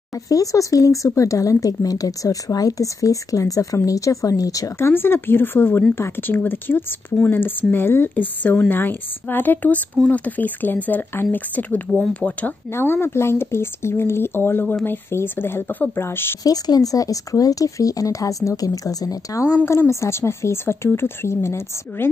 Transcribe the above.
My face was feeling super dull and pigmented, so I tried this face cleanser from Nature4Nature. Comes in a beautiful wooden packaging with a cute spoon and the smell is so nice. I've added 2 spoons of the face cleanser and mixed it with warm water. Now I'm applying the paste evenly all over my face with the help of a brush. Face cleanser is cruelty free and it has no chemicals in it. Now I'm gonna massage my face for 2 to 3 minutes. Rinse.